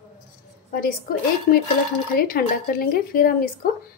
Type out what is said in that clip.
और इसको 1 मिनट तक हम खाली ठंडा कर लेंगे, फिर हम इसको।